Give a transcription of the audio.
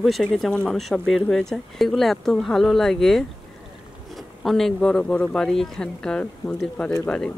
বৈশাখে যেমন মানুষ সব বের হয়ে যায়, এগুলো এত ভালো লাগে। অনেক বড় বড় বাড়ি এখানকার, নদীর পাড়ের বাড়ি।